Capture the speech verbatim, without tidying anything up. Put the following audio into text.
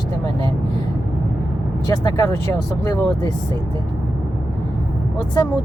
Мене. Чесно кажучи, особливо одесити. Оце.